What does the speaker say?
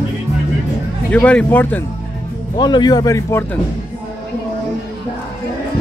You're very important. All of you are very important.